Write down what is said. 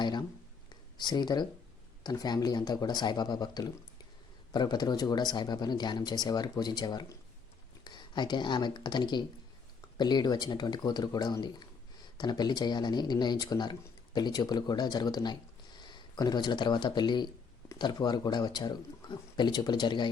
సాయిరామ్. శ్రీధర్ తన ఫ్యామిలీ అంతా కూడా సాయిబాబా భక్తులు. వారు ప్రతిరోజు కూడా సాయిబాబాను ధ్యానం చేసేవారు, పూజించేవారు. అయితే అతనికి పెళ్ళిడు వచ్చినటువంటి కూతురు కూడా ఉంది. తన పెళ్లి చేయాలని నిర్ణయించుకున్నారు. పెళ్లి చూపులు కూడా జరుగుతున్నాయి. కొన్ని రోజుల తర్వాత పెళ్లి తరపు వారు కూడా వచ్చారు. పెళ్లి చూపులు జరిగాయి.